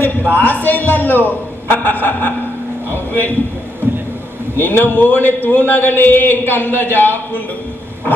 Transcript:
ಭಾಷೆ ಇಲ್ಲಲ್ಲೋ. ಅವ್ವೆ ನಿನ್ನ ಮೋನೆ ತೂನಗನೇ ಎಂಕ ಅಂದಾಜ ಆಪುಂಡು.